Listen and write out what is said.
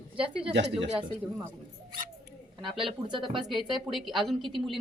जास्तीत जास्त जेवढी जास्तीत जास्त. असेल तेवढी मागून घेऊ. आणि आपल्याला पुढचा तपास घ्यायचा आहे, पुढे अजून किती मुली.